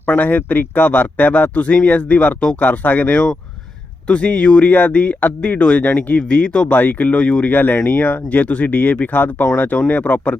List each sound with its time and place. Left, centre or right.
0.0 s a man's voice: left
6.1 s speech: left
6.7 s speech: left
7.9 s a man's voice: left